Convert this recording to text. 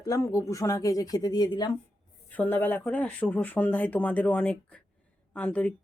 গোপু সোনাকে যে খেতে দিয়ে দিলাম সন্ধ্যাবেলা করে। আর শুভ সন্ধ্যায় তোমাদেরও অনেক আন্তরিক।